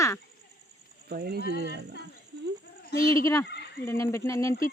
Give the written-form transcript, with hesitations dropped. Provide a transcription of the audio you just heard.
పైనుంచి తీయాల. ఈడికి రా, ఈడ నేను పెట్టిన, నేను.